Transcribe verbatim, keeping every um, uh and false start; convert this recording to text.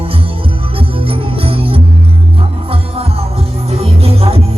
ทำไฟฟ้าสีวิไล